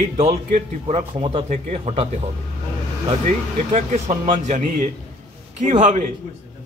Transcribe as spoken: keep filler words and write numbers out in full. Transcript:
এই দলকে ত্রিপুরা ক্ষমতা থেকে হটাতে হবে। কাজেই এটাকে সম্মান জানিয়ে কিভাবে।